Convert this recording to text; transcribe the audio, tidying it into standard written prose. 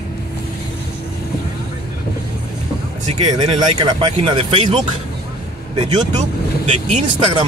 Así que denle like a la página de Facebook, de YouTube, de Instagram.